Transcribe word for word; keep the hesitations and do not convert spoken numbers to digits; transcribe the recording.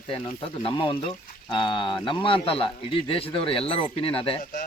ಅನ್ನುವಂಥದ್ದು ನಮ್ಮ ಒಂದು ಆ, ನಮ್ಮ ಅಂತಲ್ಲ, ಇಡೀ ದೇಶದವರು ಎಲ್ಲರ ಒಪಿನಿಯನ್ ಅದೇ.